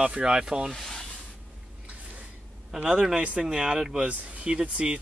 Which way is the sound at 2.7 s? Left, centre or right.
Right.